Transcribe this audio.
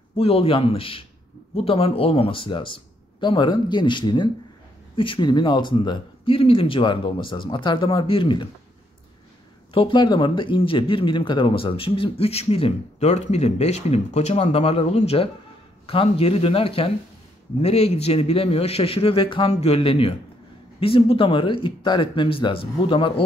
Bu yol yanlış. Bu damarın olmaması lazım. Damarın genişliğinin 3 milimin altında, 1 milim civarında olması lazım. Atar damar 1 milim. Toplar damarında ince 1 milim kadar olması lazım. Şimdi bizim 3 milim, 4 milim, 5 milim kocaman damarlar olunca kan geri dönerken nereye gideceğini bilemiyor, şaşırıyor ve kan gölleniyor. Bizim bu damarı iptal etmemiz lazım. Bu damar